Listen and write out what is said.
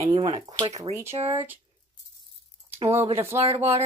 And you want a quick recharge, a little bit of Florida water.